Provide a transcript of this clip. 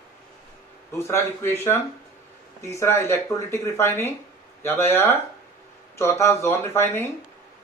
दूसरा लिक्विएशन, तीसरा electrolytic refining, याद आया, चौथा जोन रिफाइनिंग।